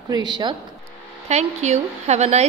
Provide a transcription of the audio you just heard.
Krishak. Thank you. Have a nice